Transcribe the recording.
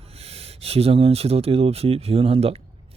시장은 시도 때도 없이 변한다.